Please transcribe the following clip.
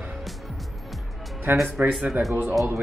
Tennis bracelet that goes all the way.